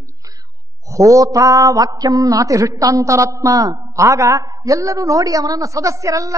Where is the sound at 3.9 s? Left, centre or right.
Right.